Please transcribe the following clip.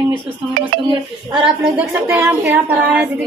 होंगे, स्वस्थ होंगे, मस्त होंगे। और आप लोग देख सकते हैं हम यहाँ पर आए हैं दीदी।